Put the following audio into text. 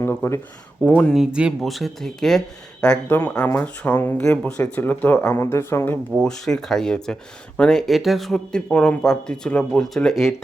করি। ও নিজে বসে থেকে একদম আমার সঙ্গে বসেছিল, তো আমাদের সঙ্গে বসে খাইয়েছে। মানে এটা সত্যি পরম প্রাপ্তি ছিল। বলছিল।